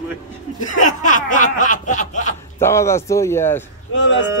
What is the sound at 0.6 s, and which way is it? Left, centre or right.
Snicker, left.